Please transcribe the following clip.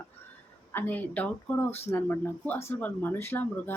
అనే డౌట్ కూడా వస్తుందన్నమాట నాకు. అసలు వాళ్ళు మనుషులా మృగాలా?